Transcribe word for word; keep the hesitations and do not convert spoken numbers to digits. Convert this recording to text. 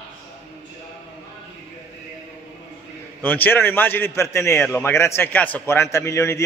Non c'erano immagini per tenerlo, ma grazie al cazzo quaranta milioni di